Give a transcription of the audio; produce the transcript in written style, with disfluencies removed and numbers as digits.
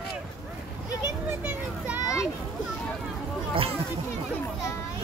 We can put them inside.